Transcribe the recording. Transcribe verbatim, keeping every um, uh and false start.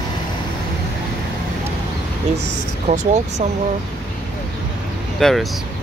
Is crosswalk somewhere? There is.